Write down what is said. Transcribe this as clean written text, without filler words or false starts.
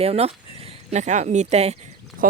แล้วเนาะ นะคะ มีแต่ของ